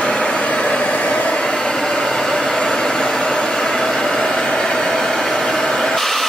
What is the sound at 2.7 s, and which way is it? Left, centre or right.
Vehicle, centre.